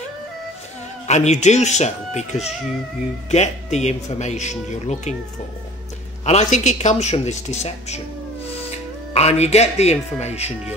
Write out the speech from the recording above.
And you do so because you get the information you're looking for. And I think it comes from this deception. And you get the information you're